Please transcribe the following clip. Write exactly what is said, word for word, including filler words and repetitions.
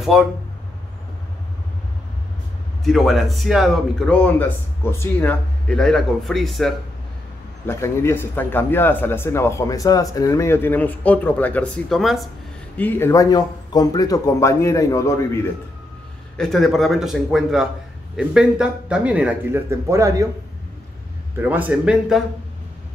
Tiro balanceado, microondas, cocina, heladera con freezer. Las cañerías están cambiadas, alacena bajo mesadas. En el medio tenemos otro placarcito más y el baño completo con bañera, inodoro y bidet. Este departamento se encuentra en venta, también en alquiler temporario, pero más en venta.